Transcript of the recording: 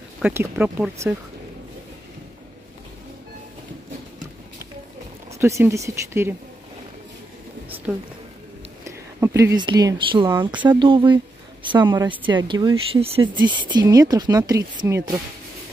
В каких пропорциях. 174 стоит. Мы привезли шланг садовый, саморастягивающийся, с 10 метров на 30 метров.